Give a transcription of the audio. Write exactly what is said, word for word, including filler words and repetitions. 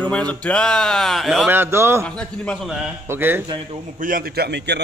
Lumayan cedak. Nek omahe adoh. Maksudnya gini, Mas Soleh. Oke. Kijang itu mobil yang tidak mikir.